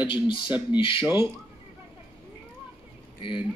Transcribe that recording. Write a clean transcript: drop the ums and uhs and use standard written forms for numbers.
Legend 70 Show. And